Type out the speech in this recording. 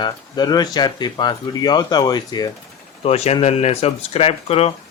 દરરોજ 4થી 5 વિડીયો આવતા હોય છે, તો ચેનલને સબસ્ક્રાઈબ કરો.